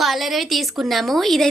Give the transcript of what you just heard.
Caller తీసుకున్నాము. ఇదైతే.